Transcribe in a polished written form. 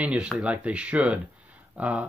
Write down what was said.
Like they should.